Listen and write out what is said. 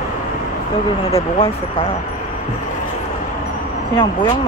여기 근데 뭐가 있을까요? 그냥 모양만.